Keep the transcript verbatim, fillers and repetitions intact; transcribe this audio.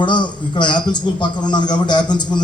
కూడా ఇక్కడ Apple school పక్కన ఉన్నాను కాబట్టి యాపిల్ స్కూల్.